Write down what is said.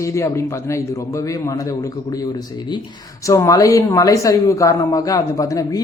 செய்தி அப்படின்னு பார்த்தீங்கன்னா இது ரொம்பவே மனதை உலுக்கக்கூடிய ஒரு செய்தி. ஸோ மலை சரிவு காரணமாக அது பார்த்தீங்கன்னா.